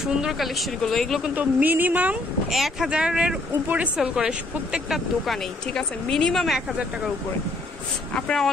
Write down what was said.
সুন্দর কালেকশনগুলো, এগুলো কিন্তু মিনিমাম 1000-এর উপরে সেল করে প্রত্যেকটা দোকানেই, ঠিক আছে? মিনিমাম 1000 টাকার উপরে। আপনারা।